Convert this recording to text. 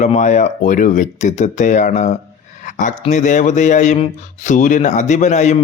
മായ ഒരു വ്യക്തിത്വത്തെയാണ്. അഗ്നിദേവതയായും സൂര്യൻ അധിപനായും.